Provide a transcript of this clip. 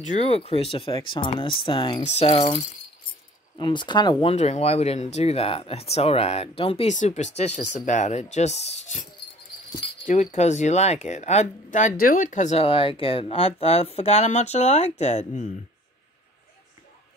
Drew a crucifix on this thing, so I was kind of wondering why we didn't do that. It's all right. Don't be superstitious about it. Just do it because you like it. I do it because I like it. I forgot how much I liked it.